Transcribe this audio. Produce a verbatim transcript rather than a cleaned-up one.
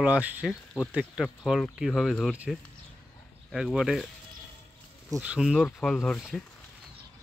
আসছে, প্রত্যেকটা ফল কিভাবে ধরছে, একবারে খুব সুন্দর ফল ধরছে।